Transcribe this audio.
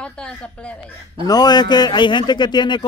Toda esa plebe ya. No, es que hay gente que tiene.